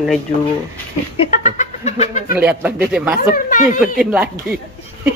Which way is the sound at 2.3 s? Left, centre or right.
Centre.